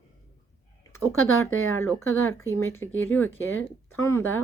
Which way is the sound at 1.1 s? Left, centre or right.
Left.